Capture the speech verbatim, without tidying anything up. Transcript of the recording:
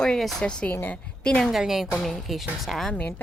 Or let's just say na tinanggal niya yung communication sa amin.